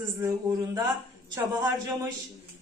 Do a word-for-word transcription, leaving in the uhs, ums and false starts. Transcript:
Uğrunda çaba harcamış.